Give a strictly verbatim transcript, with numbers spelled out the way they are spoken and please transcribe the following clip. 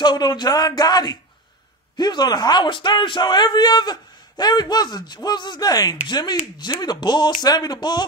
Told on John Gotti. He was on the Howard Stern show every other, every, what was, it, what was his name? Jimmy, Jimmy the Bull, Sammy the Bull.